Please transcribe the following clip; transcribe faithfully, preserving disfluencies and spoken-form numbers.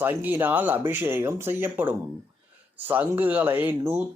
சங்கினால் அபிஷேகம் செய்யப்படும். சங்குகளை நூ.